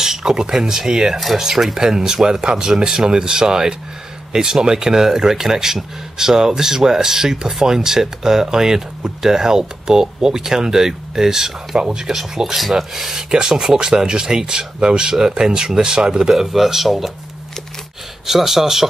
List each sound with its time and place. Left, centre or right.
0.0 s speech: centre
16.5 s speech: centre
18.2 s speech: centre